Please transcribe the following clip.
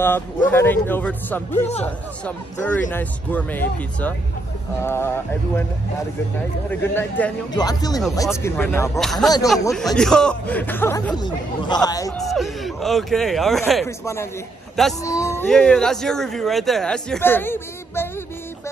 We're heading over to some pizza, some very nice gourmet pizza. Everyone had a good night. You had a good night, Daniel? Yo, I'm feeling light skin right now, bro. I know I don't look light skin, but I'm feeling light skin, bro. Okay, all right. Chris Bonazi. That's your review right there. That's your baby, baby, baby.